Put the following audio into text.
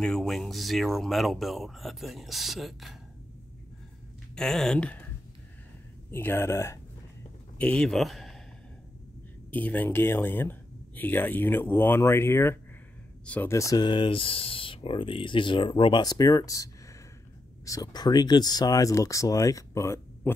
New Wing Zero metal build. That thing is sick. And you got a Eva Evangelian. You got Unit 1 right here. So this is, what are these? These are Robot Spirits. So pretty good size looks like, but with